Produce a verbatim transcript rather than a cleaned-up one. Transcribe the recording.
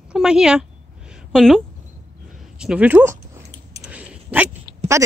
Guck mal hier. Hallo? Schnuffeltuch? Nein, warte.